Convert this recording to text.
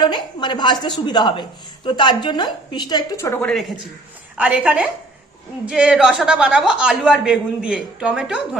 মানে ভাজতে সুবিধা হবে, তো তার জন্যই পিসটা একটু ছোট করে রেখেছি। আর এখানে যে রসাটা বানাবো আলু আর বেগুন দিয়ে, টমেটো।